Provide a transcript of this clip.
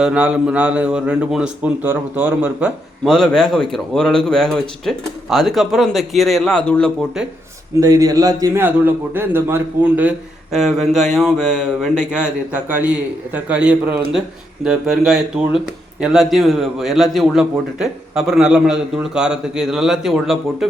நாலு நாலு ஒரு 2-3 ஸ்பூன் துவரம் பருப்பை முதல்ல வேக வைக்கிறோம். ஓரளவுக்கு வேக வச்சுட்டு அதுக்கப்புறம் இந்த கீரையெல்லாம் அது உள்ளே போட்டு, இந்த இது எல்லாத்தையுமே அது உள்ளே போட்டு, இந்த மாதிரி பூண்டு, வெங்காயம், வெண்டைக்காய், இது தக்காளி, அப்புறம் வந்து இந்த பெருங்காயத்தூள் எல்லாத்தையும் உள்ளே போட்டுட்டு, அப்புறம் நல்ல மிளகுத்தூள் காரத்துக்கு இதில் எல்லாத்தையும் உள்ளே போட்டு.